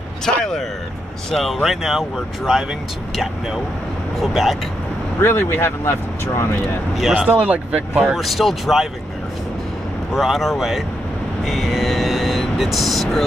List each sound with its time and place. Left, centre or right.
0.2 s a sound: centre
1.3 s speech: centre
4.2 s speech: centre
5.2 s speech: left
7.0 s speech: centre
7.2 s speech: right
8.2 s speech: centre
10.1 s speech: centre